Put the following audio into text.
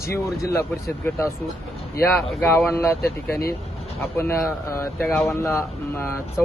जीवर जिल्हा परिषद गट असू, या गावांना त्या ठिकाणी आपण त्या गावांना.